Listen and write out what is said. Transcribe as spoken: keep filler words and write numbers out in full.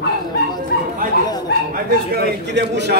Haideți că închidem ușa.